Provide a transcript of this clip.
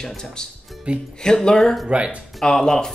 Attempts. Hitler, Right. A lot of